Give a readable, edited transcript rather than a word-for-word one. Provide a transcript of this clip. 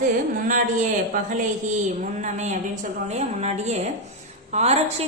முன்னாடியே, பகலேகி முன்னமே அப்படின்னு சொல்கிறோம் இல்லையா, முன்னாடியே. ஆரக்ஷித்.